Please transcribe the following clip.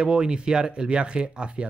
Debo iniciar el viaje hacia